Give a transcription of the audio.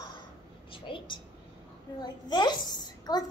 Just wait. Go like this. Go like